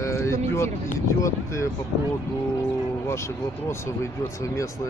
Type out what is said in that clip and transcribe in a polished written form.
Идет по поводу ваших вопросов, идет совместная.